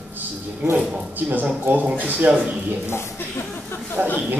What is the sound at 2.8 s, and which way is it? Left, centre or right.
Speech, left.